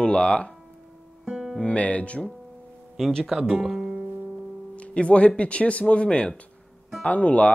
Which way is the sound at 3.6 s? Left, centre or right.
Centre.